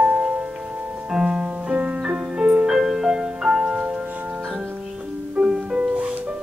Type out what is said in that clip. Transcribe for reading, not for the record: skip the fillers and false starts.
(no speech)